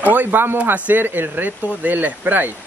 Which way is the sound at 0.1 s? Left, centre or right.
Right.